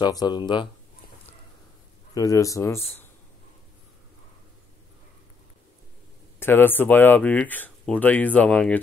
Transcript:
Etraflarında görüyorsunuz. Terası bayağı büyük. Burada iyi zaman geçiyor.